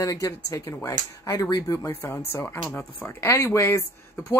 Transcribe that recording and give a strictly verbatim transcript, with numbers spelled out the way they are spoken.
I get it taken away. I had to reboot my phone, so I don't know what the fuck. Anyways, the point.